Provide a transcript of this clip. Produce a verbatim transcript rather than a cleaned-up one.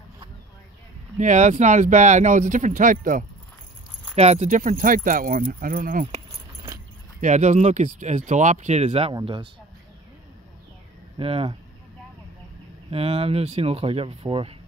Yeah, that's not as bad. No, it's a different type though. Yeah, it's a different type, that one. I don't know. Yeah, it doesn't look as, as dilapidated as that one does. Yeah. Yeah, I've never seen it look like that before.